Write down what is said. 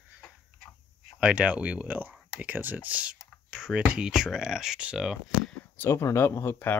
I doubt we will, because it's pretty trashed. So let's open it up and hook power.